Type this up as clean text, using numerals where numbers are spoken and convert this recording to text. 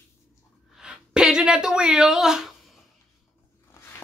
Pigeon at the wheel.